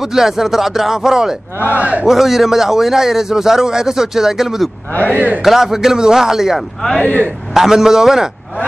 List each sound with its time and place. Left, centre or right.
0.0 s a man's voice: centre
1.7 s a man's voice: right
2.0 s a man's voice: centre
5.0 s a man's voice: right
5.4 s a man's voice: centre
7.0 s speech: left
7.5 s a man's voice: centre